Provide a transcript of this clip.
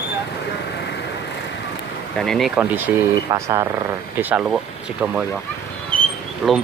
Dan ini kondisi pasar Desa Luwuk Sidomulyo.